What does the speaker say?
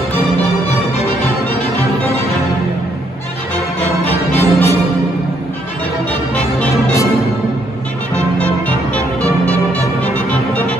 (no speech)